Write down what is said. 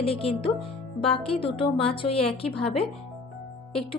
কিন্তু বাকি দুটো মাছ ওই একইভাবে একটু।